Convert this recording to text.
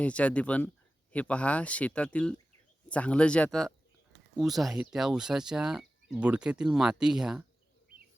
ह्याच्या आधी पण. हे पहा, शेतातील चांगलं जे आता ऊस आहे त्या ऊसाच्या बुडक्यातील माती घ्या.